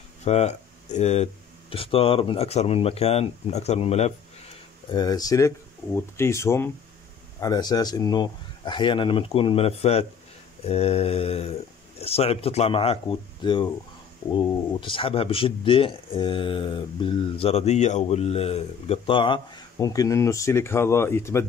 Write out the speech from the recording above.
فتختار من أكثر من مكان، من أكثر من ملف سلك، وتقيسهم على أساس إنه أحيانا لما تكون الملفات صعب تطلع معاك وتسحبها بشدة بالزردية أو بالقطاعة، ممكن إنه السلك هذا يتمدد.